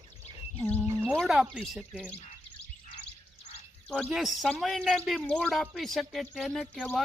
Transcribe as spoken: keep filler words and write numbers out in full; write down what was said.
Mode આપી શકે. તો જે સમયને બી મોડ આપી શકે તેને કહેવાય.